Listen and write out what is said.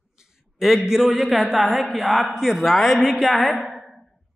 एक गिरोह ये कहता है कि आपकी राय भी क्या है?